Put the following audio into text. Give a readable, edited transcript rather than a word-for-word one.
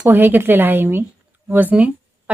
पोहे घेतलेला आहे मी वजनी.